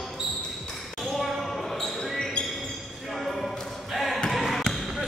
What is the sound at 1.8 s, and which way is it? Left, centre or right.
Basketball bounce, centre.